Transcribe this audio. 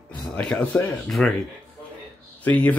Like I said, right. See, if